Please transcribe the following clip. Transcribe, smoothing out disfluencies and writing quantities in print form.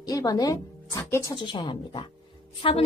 1번을 작게 쳐주셔야 합니다. 4분의